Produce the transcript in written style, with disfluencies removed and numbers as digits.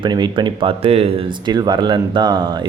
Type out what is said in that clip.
Wait பண்ணி பார்த்து still வரலன்னு தான்.